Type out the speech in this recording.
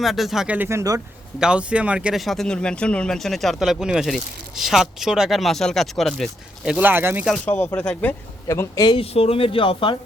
Address Dhaka elephant road, Gausia মার্কেটের সাথে নূর mansion, নূর ম্যানশনের চারতলায় পূর্ণিমা শাড়ি। 700 টাকার মাসাল কাজ করা ড্রেস। এগুলো আগামীকাল সব অফারে থাকবে। এবং এই শোরুমের যে অফার।